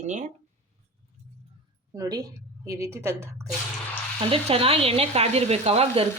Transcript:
ನೋಡಿ, ಈ ರೀತಿ ತೆಗ್ದು ಹಾಕ್ತಾಯಿದ್ದೀನಿ. ಅಂದರೆ ಚೆನ್ನಾಗಿ ಎಣ್ಣೆ ಕಾದಿರ್ಬೇಕು, ಅವಾಗ.